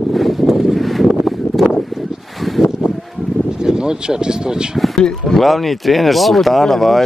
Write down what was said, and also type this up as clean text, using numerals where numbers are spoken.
Jednoća, čistoća. Glavni trener Sultana.